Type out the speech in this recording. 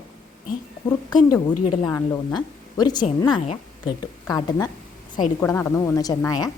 കുറുക്കന്റെ ഊരിയിടലാണല്ലോ എന്ന് ഒരു ചെന്നായ കേട്ടു. കാട്ടുന്ന സൈഡിൽ കൂടെ നടന്നു പോകുന്ന ചെന്നായ.